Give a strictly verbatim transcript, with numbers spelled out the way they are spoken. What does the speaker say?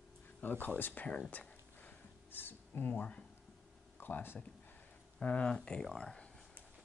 I'll call this parent. It's more classic. Uh, A R.